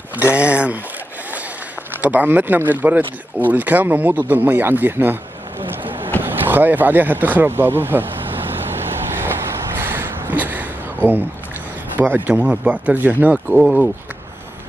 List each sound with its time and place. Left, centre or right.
0.1 s speech: centre
2.0 s speech: right
5.6 s boat: right
6.2 s speech: right
9.8 s a sound: right
12.0 s speech: centre
13.6 s speech: centre